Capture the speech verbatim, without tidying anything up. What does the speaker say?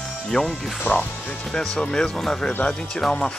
Jungfrau. A gente pensou mesmo, na verdade, em tirar uma